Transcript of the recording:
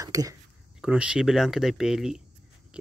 Anche riconoscibile anche dai peli.